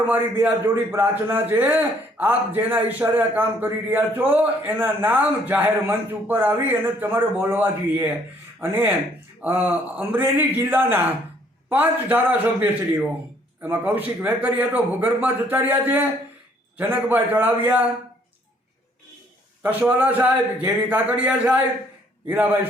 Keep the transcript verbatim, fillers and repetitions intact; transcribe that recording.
મારી બે હાથ જોડી પ્રાર્થના છે, આપ જેના ઈશારે આ કામ કરી રહ્યા છો એના નામ જાહેર મંચ ઉપર આવી અને તમારે બોલવા જોઈએ. અને અ, અમરેલી જિલ્લાના પાંચ ધારાસભ્યશ્રીઓ, એમાં કૌશિક વેકરિયા તો ભૂગર્ભમાં જતા રહ્યા છે, જનકભાઈ તળાવિયા, કસવાલા સાહેબ, જેવી કાકડિયા સાહેબ, હીરાભાઈ.